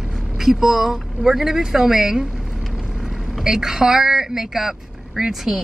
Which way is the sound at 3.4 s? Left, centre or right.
Centre.